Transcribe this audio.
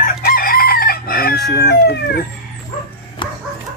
Ano siya nga pobre.